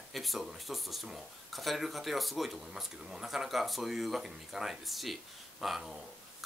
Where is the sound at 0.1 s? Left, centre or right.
Centre.